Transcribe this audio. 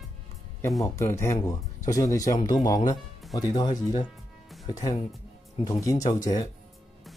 音樂俾我哋聽喎。就算我哋上唔到網咧，我哋都可以咧去聽唔同演奏者。